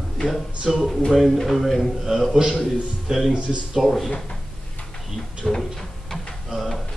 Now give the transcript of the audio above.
Yeah. So when Osho is telling this story, he told.